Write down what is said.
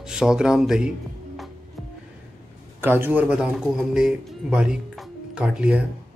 100 ग्राम दही, काजू और बादाम को हमने बारीक काट लिया है।